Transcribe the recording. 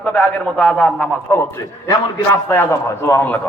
আগের মতো আজান নামাজ সব হচ্ছে, এমনকি রাস্তায় আজান হয়। সুবহানাল্লাহ।